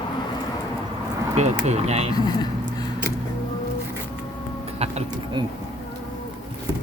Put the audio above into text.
คือถือไง ขาด